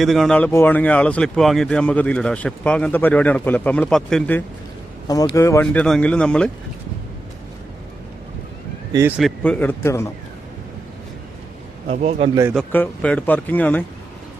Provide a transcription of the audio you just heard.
ചെയ്ത് കണ്ട ആൾ പോവുകയാണെങ്കിൽ ആൾ സ്ലിപ്പ് വാങ്ങിയിട്ട് നമുക്ക് ഇതിലിടാം. പക്ഷെ ഇപ്പം അങ്ങനത്തെ പരിപാടി നടക്കില്ല. ഇപ്പം നമ്മൾ 10 മിനിറ്റ് നമുക്ക് വണ്ടി ഇടണമെങ്കിൽ നമ്മൾ ഈ സ്ലിപ്പ് എടുത്തിടണം. അപ്പോൾ കണ്ടില്ലേ, ഇതൊക്കെ പെയ്ഡ് പാർക്കിംഗ് ആണ്.